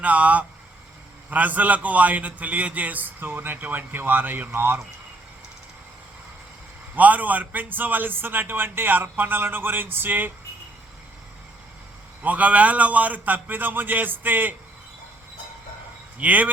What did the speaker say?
ప్రజలకు ఆయన తెలియజేస్తూ ఉన్నటువంటి వారై ఉన్నారు. వారు అర్పించవలసినటువంటి అర్పణలను గురించి, ఒకవేళ వారు తప్పిదము చేస్తే ఏ